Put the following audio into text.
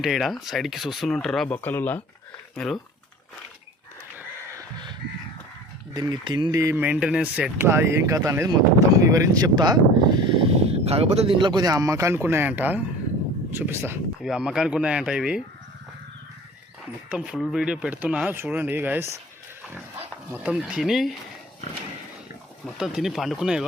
ఇక్కడ సైడ్కి చూస్తుంటారా బొక్కలులా మీరు. దీనికి తిండి మెయింటెనెన్స్ ఎట్లా ఏం కథ అనేది మొత్తం వివరించి చెప్తా. కాకపోతే దీంట్లో కొద్దిగా అమ్మకానికి ఉన్నాయంట, చూపిస్తా. ఇవి అమ్మకానికి ఉన్నాయంట. ఇవి మొత్తం ఫుల్ వీడియో పెడుతున్నా చూడండి గాయస్. మొత్తం తిని పండుకున్నాయి.